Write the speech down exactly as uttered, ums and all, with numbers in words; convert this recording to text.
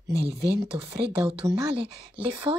Nel vento freddo autunnale le foglie.